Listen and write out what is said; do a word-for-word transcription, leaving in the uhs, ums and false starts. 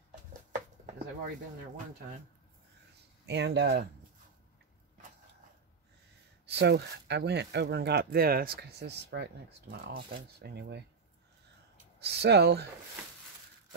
Because I've already been there one time. And, uh, so I went over and got this, because this is right next to my office anyway. So,